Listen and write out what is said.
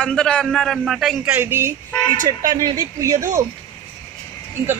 అందరూ అన్నారనమాట, ఇంకా ఇది ఈ చెట్టు అనేది పుయ్యదు, ఇంకా.